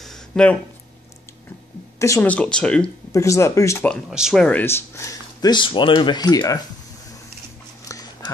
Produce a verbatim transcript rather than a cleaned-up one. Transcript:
Now, this one has got two because of that boost button, I swear it is. This one over here